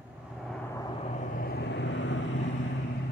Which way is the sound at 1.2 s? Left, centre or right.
Left.